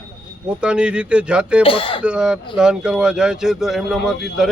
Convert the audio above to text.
પોતાની રીતે જાતે મતદાન કરવા જાય છે, તો એમનામાંથી દરેક.